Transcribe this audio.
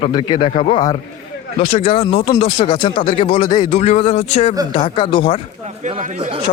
আপনাদেরকে দেখাবো। আর দর্শক যারা নতুন দর্শক আছেন তাদেরকে বলে দেই, দুবলি বাজার হচ্ছে ঢাকা দোহার।